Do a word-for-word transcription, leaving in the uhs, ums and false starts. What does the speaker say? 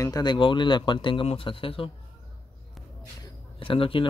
Cuenta de Google la cual tengamos acceso. Estando aquí.